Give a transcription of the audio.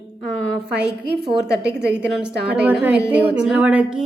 5కి 4:30కి జగిత్యాల నుండి స్టార్ట్ అయినాం. మెల్లిగా వేములవాడకి.